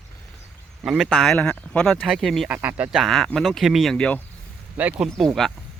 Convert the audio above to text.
มันไม่ตายแล้วฮะ เพราะถ้าใช้เคมีอัดๆจ๋าๆมันต้องเคมีอย่างเดียว และไอ้คนปลูกอ่ะ